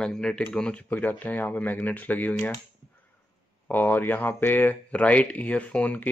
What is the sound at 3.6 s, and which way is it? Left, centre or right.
Speech, left.